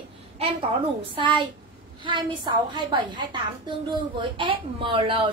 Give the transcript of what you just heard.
Em có đủ size 26, 27, 28 tương đương với S, M, L.